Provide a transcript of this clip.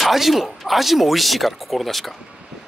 味も美味しいから、心なしか。